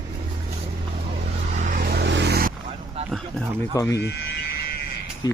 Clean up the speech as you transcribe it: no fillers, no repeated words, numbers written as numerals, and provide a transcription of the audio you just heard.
นะครับนี่ก็มี